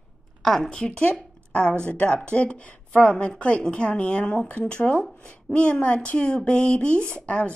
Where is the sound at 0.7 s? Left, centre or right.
Centre.